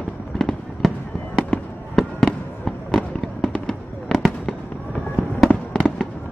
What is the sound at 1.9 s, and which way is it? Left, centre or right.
Fireworks, centre.